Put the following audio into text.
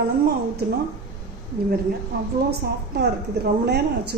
கனமாக ஊற்றினோம். இங்கே பாருங்க, அவ்வளோ சாஃப்டாக இருக்குது. ரொம்ப நேரம் ஆச்சு.